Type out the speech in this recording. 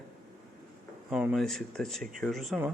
Normal ışıkta çekiyoruz ama.